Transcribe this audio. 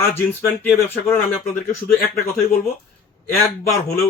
Jeans pant নিয়ে ব্যবসা করেন, আমি আপনাদেরকে শুধু একটা কথাই বলবো, একবার হলেও।